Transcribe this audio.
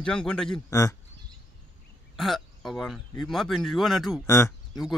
Mchango kwenda chini. Eh. Hapana. Mape niliona tu. Eh. Huko.